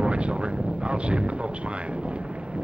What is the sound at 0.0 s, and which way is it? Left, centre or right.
Artillery fire, right.